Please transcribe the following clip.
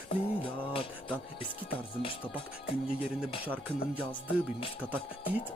Milattan eski tarzı mustabak. Künye yerine bu şarkının yazdığı bir muskatak. Git.